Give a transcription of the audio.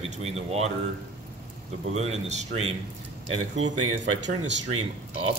Between the water, the balloon, and the stream. And the cool thing is, if I turn the stream up,